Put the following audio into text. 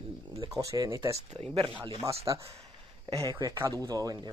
le cose nei test invernali e basta. E qui è caduto, quindi.